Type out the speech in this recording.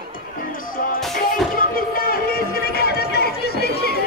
They dropping down, who's gonna get the best position?